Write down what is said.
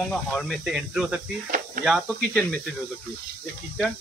Hall में से entry हो सकती है या तो किचन में से भी हो सकती है। ये किचन।